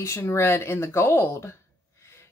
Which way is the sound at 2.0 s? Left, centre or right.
Left.